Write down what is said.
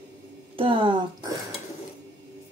Так.